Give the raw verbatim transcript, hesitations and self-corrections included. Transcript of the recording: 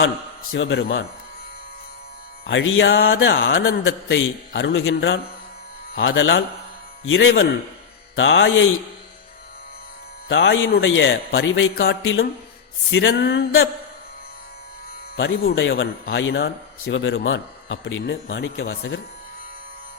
சிவபெருமான் அழியாத ஆனந்தத்தை அருளுகின்றான். ஆதலால் இறைவன் தாயை தாயினுடைய பரிவை காட்டிலும் சிறந்த பரிவுடையவன் ஆயினான் சிவபெருமான் அப்படின்னு மாணிக்க வாசகர்.